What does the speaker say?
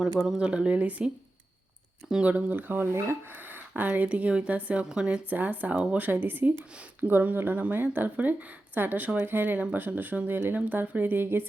গরম জলটা লইয়ে লইছি গরম জল খাওয়ার লেগা। আর এদিকে হইতাছে ওখানে চাও বসাই দিছি গরম জল নামায়া। তারপরে চাটা সবাই খাই নিলাম, বাসন টাসন ধুয়ে নিলাম। তারপরে এদিকে গেছি।